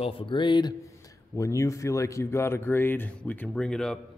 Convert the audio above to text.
A grade. When you feel like you've got a grade, we can bring it up.